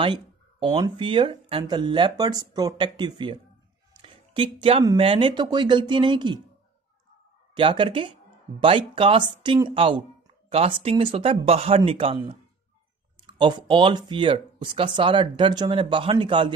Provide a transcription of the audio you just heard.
My own fear and the leopard's protective fear, कि क्या मैंने तो कोई गलती नहीं की, क्या करके, by casting out, casting में होता है बाहर निकालना, of all fear, उसका सारा डर जो मैंने बाहर निकाल दिया।